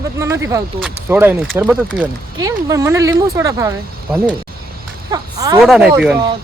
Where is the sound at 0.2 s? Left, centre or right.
Centre.